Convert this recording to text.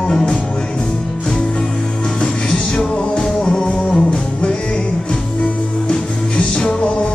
Way. 'Cause you're way. 'Cause you're.